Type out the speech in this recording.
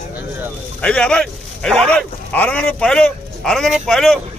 550, 550, 600 రూపాయలు, 600 రూపాయలు.